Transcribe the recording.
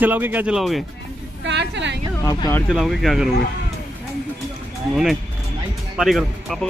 चलाओगे क्या चलाओगे? कार चलाएंगे। आप कार चलाओगे क्या करोगे? उन्होंने पारी करो पापा।